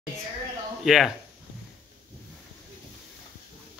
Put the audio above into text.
Yeah.